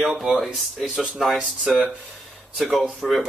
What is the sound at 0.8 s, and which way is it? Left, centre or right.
Speech, centre.